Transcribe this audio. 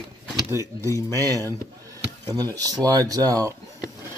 The man, and then it slides out.